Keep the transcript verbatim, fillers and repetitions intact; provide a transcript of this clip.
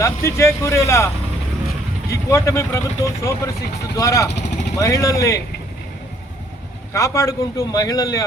లబ్ధి చేకూరేలా ఈ కూటమి ప్రభుత్వం సూపర్ సిక్స్ ద్వారా మహిళల్ని కాపాడుకుంటూ మహిళల్ని.